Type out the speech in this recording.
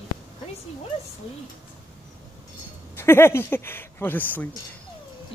Gracie, what a sleep. What a sleep.